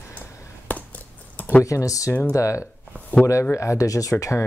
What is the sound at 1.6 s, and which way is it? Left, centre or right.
Speech, left.